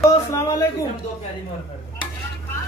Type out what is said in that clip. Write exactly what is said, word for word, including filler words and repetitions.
अस्सलाम वालेकुम। दो प्याली में और कर।